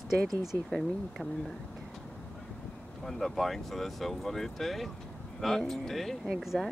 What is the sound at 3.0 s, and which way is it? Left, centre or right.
Speech, centre.